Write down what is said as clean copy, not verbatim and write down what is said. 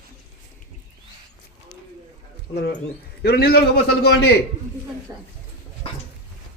ఎవరు నీళ్ళు చల్లుకోండి.